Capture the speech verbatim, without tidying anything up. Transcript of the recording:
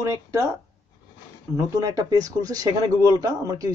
একটা নতুন একটা পেজ খুলছে, সেখানে গুগলটা আমার কি।